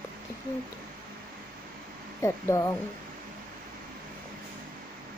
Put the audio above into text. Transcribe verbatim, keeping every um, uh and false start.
Lihat dong.